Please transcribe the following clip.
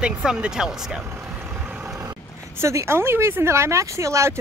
From the telescope. So the only reason that I'm actually allowed to